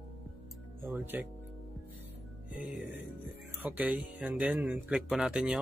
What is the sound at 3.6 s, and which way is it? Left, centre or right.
Speech, centre.